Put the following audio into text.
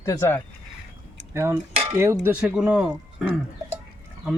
চায়। এখন এ উদ্দেশ্যে কোনো।